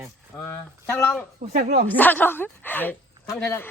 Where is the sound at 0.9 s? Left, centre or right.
Centre.